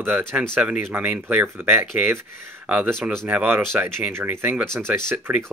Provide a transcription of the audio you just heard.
The 1070 is my main player for the Batcave. This one doesn't have auto sidechain or anything, but since I sit pretty close